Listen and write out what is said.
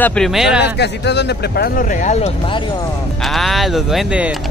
La primera. Son las casitas donde preparan los regalos, Mario. Ah, los duendes.